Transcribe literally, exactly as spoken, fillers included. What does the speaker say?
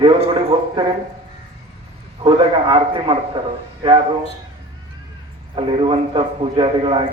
ದೇವ್ರ ಗುಡಿಗೆ ಹೋಗ್ತಾರೆ, ಹೋದಾಗ ಆರತಿ ಮಾಡ್ತಾರ. ಯಾರು? ಅಲ್ಲಿರುವಂತ ಪೂಜಾರಿಗಳಾಗಿ.